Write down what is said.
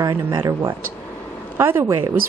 No matter what. Either way, it was